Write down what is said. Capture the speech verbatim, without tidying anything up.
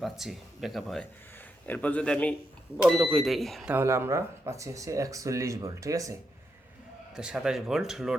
পাচ্ছি ব্যাকআপ হয়। এরপর যদি আমি বন্ধ করে দিই, তাহলে আমরা পাচ্ছি হচ্ছে একচল্লিশ ভোল্ট, ঠিক আছে? তো সাতাশ ভোল্ট লোড।